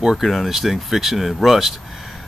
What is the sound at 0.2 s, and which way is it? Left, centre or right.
Speech, centre.